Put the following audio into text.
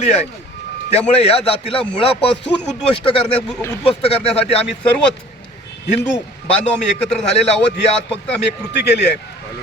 आहे. त्यामुळे या जातीला मुळापासून उद्ध्वस्त करण्यासाठी आम्ही सर्वच हिंदू बांधव आम्ही एकत्र झालेलो आहोत. ही आज फक्त आम्ही एक कृती केली आहे.